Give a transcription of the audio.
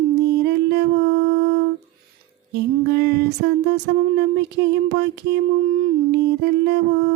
நீரல்லவோ. எங்கள் சந்தோஷமும் நம்பிக்கையும் பாக்கியமும் நீரல்லவோ.